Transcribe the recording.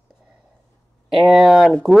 And